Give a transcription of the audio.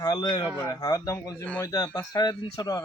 হাঁহ লৈ আহিব পাৰে। হাঁহৰ দাম কমছে, মই এতিয়া এটা 350 টকা।